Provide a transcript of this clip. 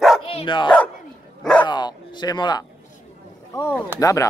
No, no, semo là. Oh. Da bravo.